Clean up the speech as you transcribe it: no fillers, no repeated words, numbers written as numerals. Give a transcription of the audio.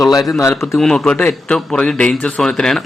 943 വോട്ടുമായിട്ട് ഏറ്റവും പുറകിൽ ഡേഞ്ചർ സോണിൽ തന്നെയാണ്.